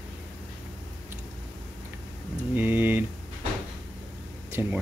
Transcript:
Need 10 more.